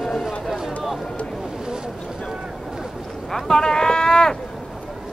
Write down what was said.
頑張れ。